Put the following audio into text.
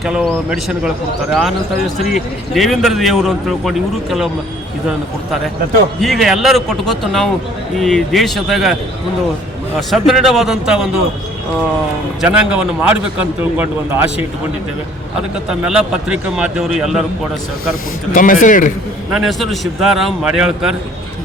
ಕೆಲವು ಮೆಡಿಸಿನ್ಗಳು ಕೊಡ್ತಾರೆ. ಆ ನಂತರ ಶ್ರೀ ದೇವೇಂದ್ರ ದೇವರು ಅಂತ ತಿಳ್ಕೊಂಡು ಇವರು ಕೆಲವು ಇದನ್ನು ಕೊಡ್ತಾರೆ. ಹೀಗೆ ಎಲ್ಲರೂ ಕೊಟ್ಕೊತು ನಾವು ಈ ದೇಶದಾಗ ಒಂದು ಸದೃಢವಾದಂಥ ಒಂದು ಜನಾಂಗವನ್ನು ಮಾಡಬೇಕಂತ ತಿಳ್ಕೊಂಡು ಒಂದು ಆಸೆ ಇಟ್ಟುಕೊಂಡಿದ್ದೇವೆ. ಅದಕ್ಕೆ ತಮ್ಮೆಲ್ಲ ಪತ್ರಿಕಾ ಮಾಧ್ಯಮರು ಎಲ್ಲರೂ ಕೂಡ ಸಹಕಾರ ಕೊಡ್ತಾರೆ. ತಮ್ಮ ಹೆಸರು ಹೇಳ್ರಿ. ನನ್ನ ಹೆಸರು ಸಿದ್ದಾರಾಮ್ ಮಡ್ಯಾಳ್ಕರ್.